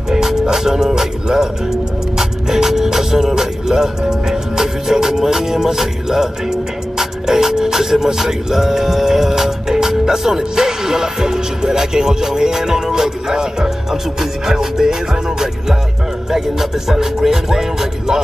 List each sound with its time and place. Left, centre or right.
0.1 s speech: centre
14.4 s music: centre